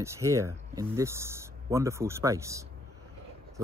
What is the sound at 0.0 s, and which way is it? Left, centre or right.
Speech, centre.